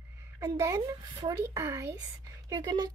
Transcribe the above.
And then for the eyes, you're gonna